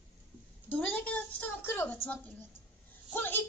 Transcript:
どれだけの人の苦労が詰まってるかって。この一